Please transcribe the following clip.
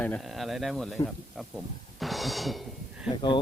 นะ อะไรได้หมดเลยครับครับผม ให้เขา